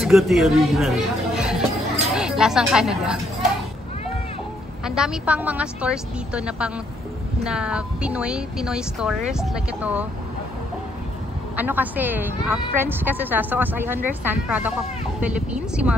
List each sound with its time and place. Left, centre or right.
0.0 s speech: centre
4.8 s speech: centre
11.5 s a woman's voice: centre